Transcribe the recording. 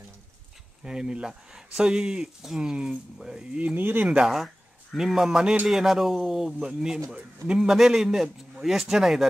ಏನಿಲ್ಲ. ಸೊ ಈ ನೀರಿಂದ ನಿಮ್ಮ ಮನೆಯಲ್ಲಿ ಏನಾದ್ರು, ನಿಮ್ಮ ಮನೆಯಲ್ಲಿ ಎಷ್ಟು ಜನ ಇದ್ದಾರೆ?